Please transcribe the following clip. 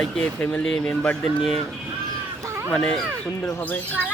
সবাইকে ফ্যামিলি মেম্বারদের নিয়ে মানে সুন্দরভাবে।